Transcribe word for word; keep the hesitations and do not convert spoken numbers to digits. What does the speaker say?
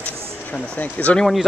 Trying to think. Is there anyone you'd